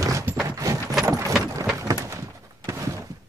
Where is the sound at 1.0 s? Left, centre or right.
Right.